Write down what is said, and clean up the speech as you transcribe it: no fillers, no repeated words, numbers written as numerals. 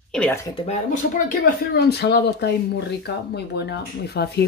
Y mirad, gente más hermosa, por aquí voy a hacer una ensalada thai muy rica, muy buena, muy fácil.